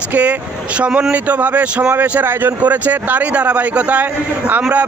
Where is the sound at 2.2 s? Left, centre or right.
Right.